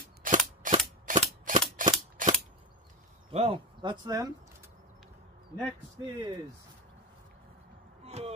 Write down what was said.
Well, that's them. Next is